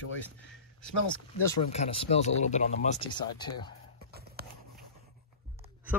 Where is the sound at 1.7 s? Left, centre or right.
Centre.